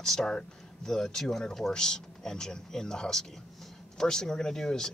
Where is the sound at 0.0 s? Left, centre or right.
Centre.